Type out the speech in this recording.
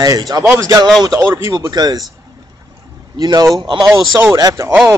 Age. I've always got along with the older people because, you know, I'm an old soul after all.